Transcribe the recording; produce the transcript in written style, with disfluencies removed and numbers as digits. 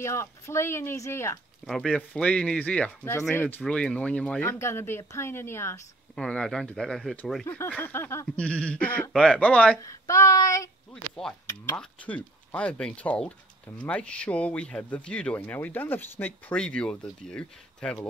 A flea in his ear. I'll be a flea in his ear. Does that mean it's really annoying in my ear? I'm going to be a pain in the ass. Oh, no, don't do that. That hurts already. Right, bye-bye. Bye. Louie the Fly, Mark II. I have been told to make sure we have the view doing. Now, we've done the sneak preview of the view to have a look.